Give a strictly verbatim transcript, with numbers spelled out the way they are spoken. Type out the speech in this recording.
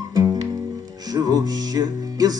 Живущая из.